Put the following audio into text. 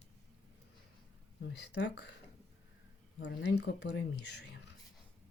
Ось так гарненько перемішуємо.